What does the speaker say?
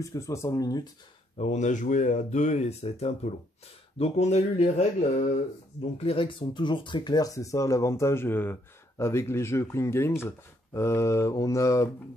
Que 60 minutes. On a joué à deux et ça a été un peu long. Donc on a lu les règles. Donc les règles sont toujours très claires, c'est ça l'avantage avec les jeux Queen Games. On a